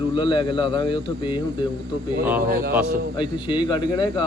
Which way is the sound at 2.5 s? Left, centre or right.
Right.